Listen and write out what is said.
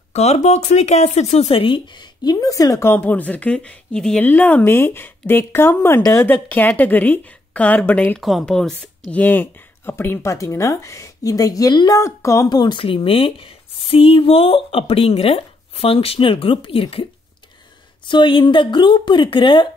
Carboxylic ஆசிட்ஸும் சரி, இன்னும் சில காம்பவுண்ட்ஸ் இருக்கு. இது எல்லாமே they come under the category carbonyl compounds. ஏன் அப்படின்னு பார்த்தீங்கன்னா, இந்த எல்லா காம்பவுண்ட்ஸ்லையுமே CO அப்படிங்கிற ஃபங்க்ஷனல் குரூப் இருக்கு. ஸோ இந்த குரூப் இருக்கிற